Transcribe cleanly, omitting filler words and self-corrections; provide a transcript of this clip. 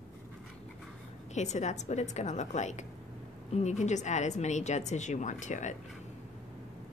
Okay, so that's what it's going to look like. And you can just add as many jets as you want to it.